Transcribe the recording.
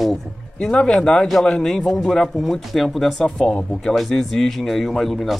E na verdade elas nem vão durar por muito tempo dessa forma, porque elas exigem aí uma iluminação.